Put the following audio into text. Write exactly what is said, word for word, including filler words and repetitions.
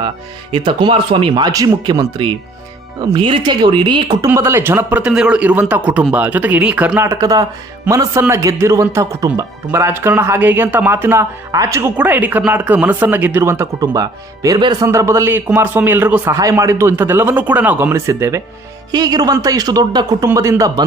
ಇತ್ತ ಕುಮಾರಸ್ವಾಮಿ ಮಾಜಿ ಮುಖ್ಯಮಂತ್ರಿ. ಈ ರೀತಿಯಾಗಿ ಅವರು ಇಡೀ ಕುಟುಂಬದಲ್ಲೇ ಜನಪ್ರತಿನಿಧಿಗಳು ಇರುವಂಥ ಕುಟುಂಬ, ಜೊತೆಗೆ ಇಡೀ ಕರ್ನಾಟಕದ ಮನಸ್ಸನ್ನ ಗೆದ್ದಿರುವಂಥ ಕುಟುಂಬ. ಕುಟುಂಬ ರಾಜಕಾರಣ ಹಾಗೆ ಹೇಗೆ ಅಂತ ಮಾತಿನ ಆಚೆಗೂ ಕೂಡ ಇಡೀ ಕರ್ನಾಟಕದ ಮನಸ್ಸನ್ನ ಗೆದ್ದಿರುವಂಥ ಕುಟುಂಬ. ಬೇರೆ ಬೇರೆ ಸಂದರ್ಭದಲ್ಲಿ ಕುಮಾರಸ್ವಾಮಿ ಎಲ್ರಿಗೂ ಸಹಾಯ ಮಾಡಿದ್ದು ಇಂಥದ್ದೆಲ್ಲವನ್ನೂ ಕೂಡ ನಾವು ಗಮನಿಸಿದ್ದೇವೆ. ಹೀಗಿರುವಂಥ ಇಷ್ಟು ದೊಡ್ಡ ಕುಟುಂಬದಿಂದ ಬಂದ.